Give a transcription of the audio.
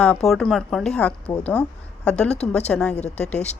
Powder ಮಾಡ್ಕೊಂಡು ಹಾಕ್ಬೋದು. ಅದರಲ್ಲೂ ತುಂಬ ಚೆನ್ನಾಗಿರುತ್ತೆ ಟೇಸ್ಟ್.